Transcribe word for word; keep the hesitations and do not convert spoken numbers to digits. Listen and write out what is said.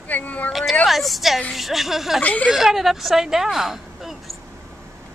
More real. Mustache. I think you've got it upside down. Oops.